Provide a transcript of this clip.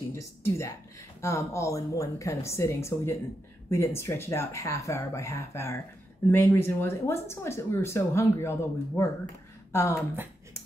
Just do that all in one kind of sitting. So we didn't stretch it out half hour by half hour. And the main reason was it wasn't so much that we were so hungry, although we were.